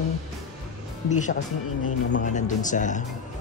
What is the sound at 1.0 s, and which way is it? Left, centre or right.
Speech, left.